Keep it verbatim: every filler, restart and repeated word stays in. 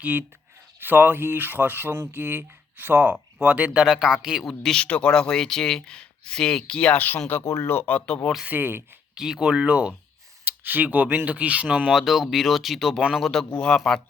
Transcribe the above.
স হি শশঙ্কে স পদের দ্বারা কাকে উদ্দিষ্ট করা হয়েছে? সে কি আশঙ্কা করলো? অতঃপর সে কি করলো? শ্রী গোবিন্দকৃষ্ণ মদক বিরচিত বনগদা গুহা পাঠ্য।